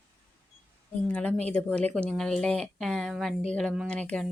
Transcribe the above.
നിങ്ങളും ഇതുപോലെ കുഞ്ഞുങ്ങളുടെ വണ്ടികളും അങ്ങനെയൊക്കെ.